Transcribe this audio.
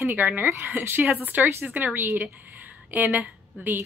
Kindergartner. She has a story she's going to read in the